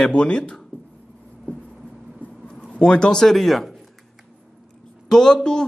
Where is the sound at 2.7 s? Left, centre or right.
Left; by 3.8 s centre.